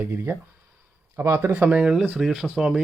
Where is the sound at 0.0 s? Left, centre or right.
Right.